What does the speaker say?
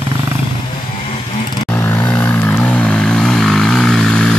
(no speech)